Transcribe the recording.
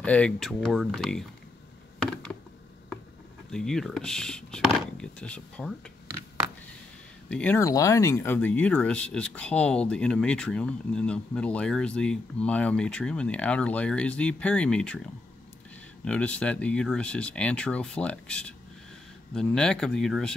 Egg toward the uterus. See if I can get this apart. The inner lining of the uterus is called the endometrium, and then the middle layer is the myometrium, and the outer layer is the perimetrium. Notice that the uterus is anteroflexed. The neck of the uterus